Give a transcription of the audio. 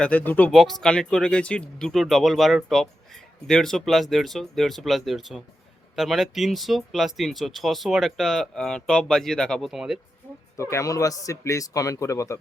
তাতে দুটো box connect করে রেখেছি, দুটো ডবল বারোর top, 150 plus 150, 150 plus 150, তার মানে 300 প্লাস 300, 600 ওয়াট একটা টপ বাজিয়ে দেখাবো তোমাদের। তো কেমন বাজছে প্লিজ কমেন্ট করে।